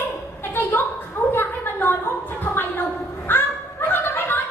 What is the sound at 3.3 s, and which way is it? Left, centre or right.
Fowl, left.